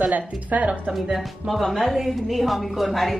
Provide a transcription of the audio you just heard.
Lett itt, felraktam ide magam mellé, néha, amikor már.